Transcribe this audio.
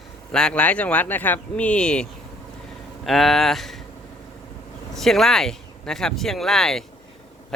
หลากหลายจังหวัดนะครับ มี เชียงรายนะครับ เชียงราย